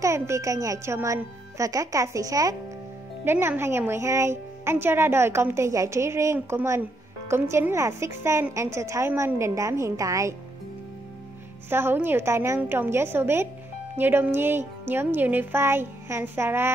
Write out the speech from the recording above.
Các MV ca nhạc cho mình và các ca sĩ khác. Đến năm 2012, anh cho ra đời công ty giải trí riêng của mình, cũng chính là Six Sense Entertainment đình đám hiện tại. Sở hữu nhiều tài năng trong giới showbiz như Đông Nhi, nhóm Unify, Hansara.